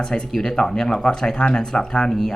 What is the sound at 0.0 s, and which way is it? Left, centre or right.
Speech, centre.